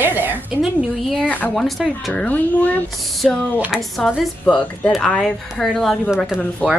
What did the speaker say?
There, there. In the new year, I want to start journaling more. So I saw this book that I've heard a lot of people recommend before.